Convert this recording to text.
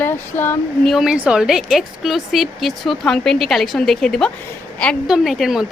আসলাম নিয়মের সল্ডে এক্সক্লুসিভ কিছু থং panty collection দেখিয়ে দিব, একদম নেটের মধ্যে।